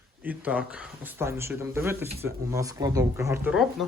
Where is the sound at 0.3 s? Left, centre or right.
Centre.